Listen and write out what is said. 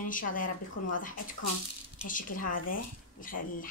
ان شاء الله يا رب يكون واضح عندكم هالشكل هذا.